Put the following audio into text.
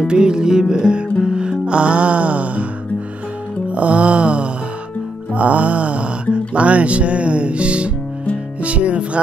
Liebe. Ah, ah, ah, mein Schenk.